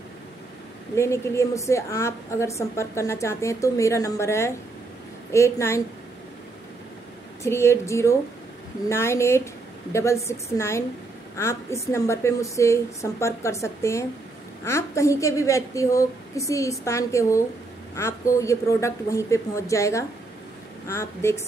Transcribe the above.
लेने के लिए मुझसे आप अगर संपर्क करना चाहते हैं तो मेरा नंबर है 8938098669। आप इस नंबर पे मुझसे संपर्क कर सकते हैं। आप कहीं के भी व्यक्ति हो, किसी स्थान के हो, आपको ये प्रोडक्ट वहीं पे पहुंच जाएगा। आप देख।